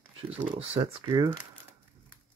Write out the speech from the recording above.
Which is a little set screw.